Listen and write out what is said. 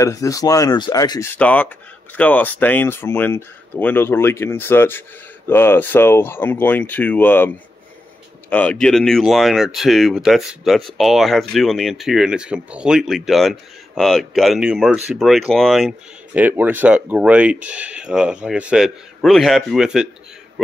This liner is actually stock. It's got a lot of stains from when the windows were leaking and such. So I'm going to get a new liner too, but that's all I have to do on the interior, and it's completely done. Got a new emergency brake line. It works out great. Like I said, really happy with it.